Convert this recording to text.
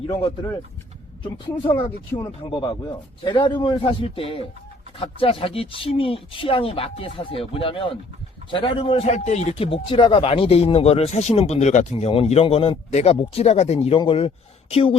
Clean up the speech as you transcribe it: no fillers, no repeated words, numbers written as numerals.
이런 것들을 좀 풍성하게 키우는 방법하고요. 제라늄을 사실 때 각자 자기 취향에 맞게 사세요. 뭐냐면 제라늄을 살 때 이렇게 목질화가 많이 돼 있는 거를 사시는 분들 같은 경우는 이런 거는 내가 목질화가 된 이런 걸 키우고